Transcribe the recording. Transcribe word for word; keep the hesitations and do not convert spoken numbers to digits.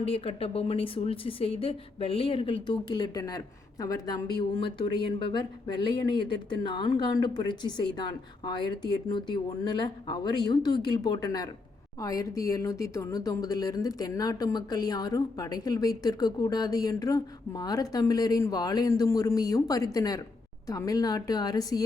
கட்டபொம்மனை சூழ்ச்சி செய்து வெள்ளையர்கள் தூக்கிலிட்டனர். அவர் தம்பி ஊமத்துரை என்பவர் வெள்ளையனை எதிர்த்து நான்காண்டு புரட்சி செய்தான். ஆயிரத்தி எட்நூற்றி ஒன்றில் அவரையும் தூக்கில் போட்டனர். ஆயிரத்தி எழுநூற்றி தொண்ணூத்தொம்பதுலேருந்து தென்னாட்டு மக்கள் யாரும் படைகள் வைத்திருக்கக்கூடாது என்றும் மாரத்தமிழரின் வாளேந்தும் உரிமையும் பறித்தனர். தமிழ்நாட்டு அரசியல்.